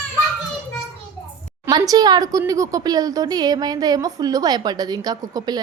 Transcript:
మంచిగా ఆడుకుంది కుక్క పిల్లలతోటి. ఏమైందో ఏమో ఫుల్ భయపడ్డది. ఇంకా కుక్క పిల్ల.